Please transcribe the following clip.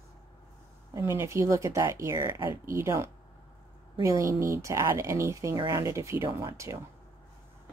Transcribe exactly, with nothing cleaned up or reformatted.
I mean, if you look at that ear, I, you don't really need to add anything around it if you don't want to.